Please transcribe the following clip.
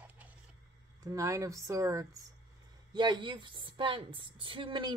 The Nine of Swords. Yeah, you've spent too many